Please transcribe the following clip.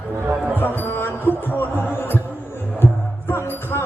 ทหารทุกคน ฟังข่